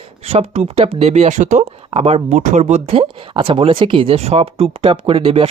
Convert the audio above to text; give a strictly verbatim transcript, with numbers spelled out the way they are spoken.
সব টুপটাপ নেমে আসো তো আমার মুঠোর মধ্যে। আচ্ছা, বলেছে কি যে সব টুপটাপ করে নেমে আসো।